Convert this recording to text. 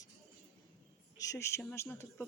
Що ще можна тут?